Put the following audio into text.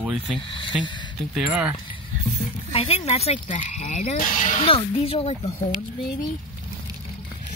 What do you think they are? I think that's like the head. No, these are like the horns, maybe.